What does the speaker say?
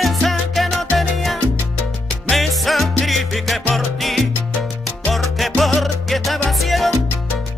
Que no tenía, me sacrifiqué por ti, porque por ti estaba ciego.